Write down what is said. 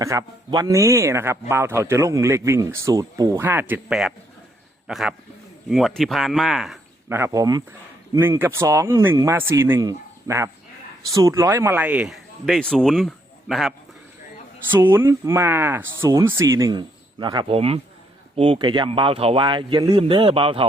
นะครับ วันนี้นะครับบ่าวเถาจะลงเลขวิ่งสูตรปู่578นะครับ งวดที่ผ่านมานะครับผม1กับ2 1มา4 1นะครับ สูตรร้อยมาลัยได้0นะครับ0มา041นะครับผม ปูกระยำบ่าวเถาว่าอย่าลืมเด้อบ่าวเถา